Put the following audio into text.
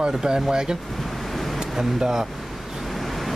Motor bandwagon, and.